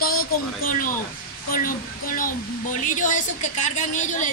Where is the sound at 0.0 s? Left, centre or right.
Left.